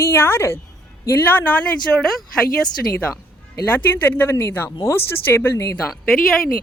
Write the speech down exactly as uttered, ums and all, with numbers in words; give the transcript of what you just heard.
நீ யாரு? எல்லா நாலேஜோட ஹையஸ்ட் நீ தான், எல்லாத்தையும் தெரிந்தவன் நீ தான், மோஸ்ட் ஸ்டேபிள் நீ தான், பெரியாய் நீ.